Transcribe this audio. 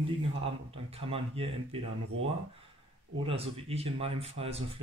Liegen haben und dann kann man hier entweder ein Rohr oder so wie ich in meinem Fall so ein